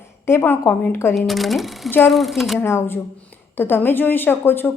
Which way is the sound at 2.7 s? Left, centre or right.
Left.